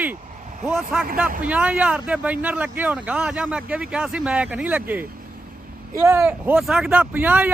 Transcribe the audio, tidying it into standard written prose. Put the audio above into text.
ہو سکدا 50,000 دے بینر لگے ہون۔ گانہہ آ جا، میں اگے وی کہیا سی مائیک نہیں لگے۔ ایہہ ہو سکدا 50۔